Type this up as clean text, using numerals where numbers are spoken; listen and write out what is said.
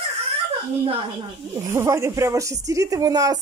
Ваня прямо шестерит ему на.